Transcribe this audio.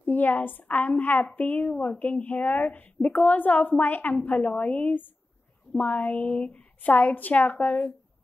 Yes, I'm happy working here because of my employees, my site checker.